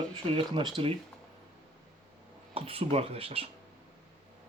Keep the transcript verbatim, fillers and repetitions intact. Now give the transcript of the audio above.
Şöyle yakınlaştırayım. Kutusu bu arkadaşlar.